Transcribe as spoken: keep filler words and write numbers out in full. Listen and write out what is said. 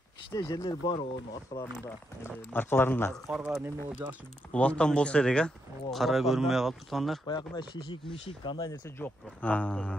Кичине жерлер бар онун аркаларында. Аркаларында. Карга неме болуп жакшы. Улактан болсо керек, э? Ооба. Кара көрүнбөй калыптыр, туугандар. Баягындай шишик мишик андай нерсе жок бирок.